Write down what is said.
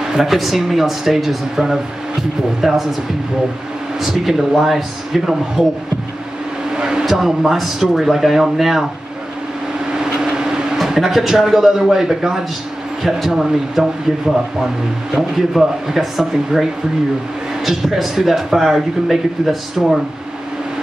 And I kept seeing me on stages in front of people, thousands of people, speaking to lives, giving them hope, telling them my story like I am now. And I kept trying to go the other way, but God just kept telling me, don't give up on me. Don't give up. I got something great for you. Just press through that fire. You can make it through that storm.